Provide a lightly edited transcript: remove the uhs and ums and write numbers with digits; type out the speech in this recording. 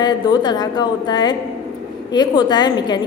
दो तरह का होता है, एक होता है मैकेनिकल।